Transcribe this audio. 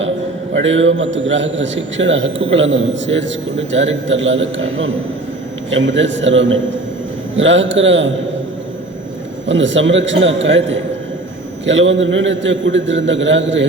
ಪಡೆಯುವ ಮತ್ತು ಗ್ರಾಹಕರ ಶಿಕ್ಷಣ ಹಕ್ಕುಗಳನ್ನು ಸೇರಿಸಿಕೊಂಡು ಜಾರಿಗೆ ತರಲಾದ ಕಾನೂನು ಎಂಬುದೇ ಸರ್ವಮೆ. ಗ್ರಾಹಕರ ಒಂದು ಸಂರಕ್ಷಣಾ ಕಾಯ್ದೆ ಕೆಲವೊಂದು ನ್ಯೂನತೆ ಕೂಡಿದ್ದರಿಂದ ಗ್ರಾಹಕರು.